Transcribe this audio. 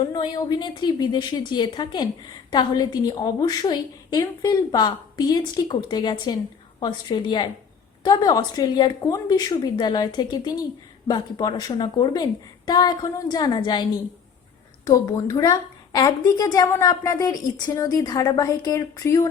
জন্য এই অভিনেত্রী বিদেশে যেয়ে থাকেন, তাহলে তিনি অবশ্যই এমফিল বা পিএইচডি করতে গেছেন অস্ট্রেলিয়ায়। তবে অস্ট্রেলিয়ার কোন বিশ্ববিদ্যালয় থেকে তিনি বাকি পড়াশোনা করবেন তা এখনও জানা যায়নি। তো বন্ধুরা, একদিকে যেমন আপনাদের ইচ্ছে নদী ধারাবাহিকের প্রিয়